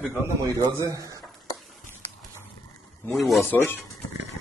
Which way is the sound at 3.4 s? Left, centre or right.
Left.